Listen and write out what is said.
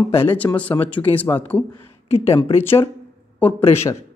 हम पहले चम्मच समझ चुके हैं इस बात को कि टेम्परेचर और प्रेशर।